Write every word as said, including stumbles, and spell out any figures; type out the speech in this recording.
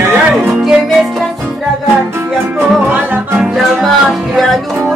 Que mezclan su fragancia con la magia luna.